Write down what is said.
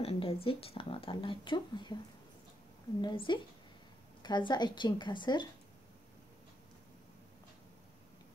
እንደዚህ ታመጣላችሁ። እንደዚህ ከዛ እቺን ከስር።